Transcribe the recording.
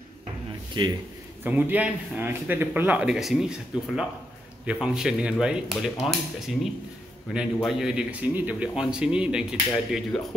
Okey. Kemudian kita ada plug dekat sini, satu plug. Dia function dengan baik, boleh on kat sini. Kemudian ada wire dia kat sini, dia boleh on sini dan kita ada juga.